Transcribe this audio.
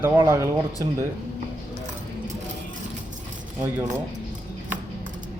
വളകൾ കുറച്ചുണ്ട്, നോക്കിയോളൂ.